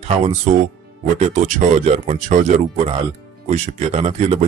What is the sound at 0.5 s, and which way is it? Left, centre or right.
Speech, right.